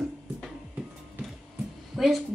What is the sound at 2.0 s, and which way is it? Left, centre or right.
Speech, centre.